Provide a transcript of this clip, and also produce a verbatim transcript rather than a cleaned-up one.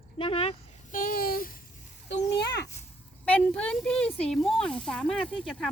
นะคะคือ ตรงเนี้ย เป็นพื้นที่สีม่วงสามารถที่จะทำ